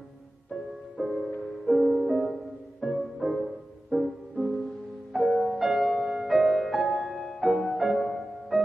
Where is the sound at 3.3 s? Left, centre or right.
Right.